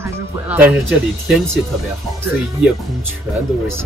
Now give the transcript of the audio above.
还是回来了。但是这里天气特别好，所以夜空全都是星。